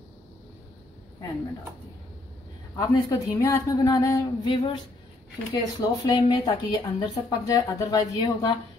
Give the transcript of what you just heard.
Pan में डाल दी। आपने इसको धीमे आंच में बनाना है व्यूअर्स, क्योंकि स्लो फ्लेम में, ताकि ये अंदर से पक जाए। अदरवाइज ये होगा।